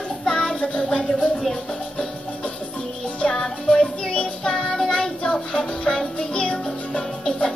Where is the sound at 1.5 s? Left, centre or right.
Left.